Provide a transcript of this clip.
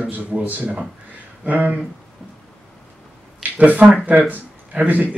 Terms of world cinema. The fact that everything